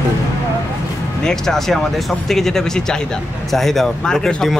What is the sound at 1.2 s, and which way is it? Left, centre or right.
Speech, centre.